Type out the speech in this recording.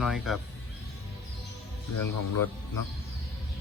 น้อยกับ เรื่องของรถเนาะ